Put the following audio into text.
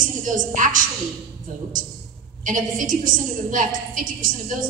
Of those actually vote. And of the 50% that are left, 50% of those